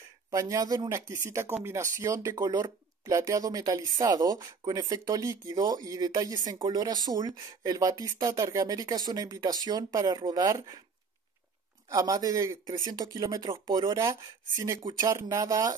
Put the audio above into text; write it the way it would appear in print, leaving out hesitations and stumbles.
Bañado en una exquisita combinación de color plateado metalizado con efecto líquido y detalles en color azul, el Battista Targamerica es una invitación para rodar a más de 300 kilómetros por hora sin escuchar nada.